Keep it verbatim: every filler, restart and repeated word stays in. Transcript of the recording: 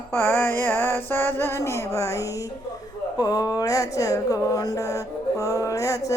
पाया साजने बाई, पोळ्याचं गोंड पोळ्याचं.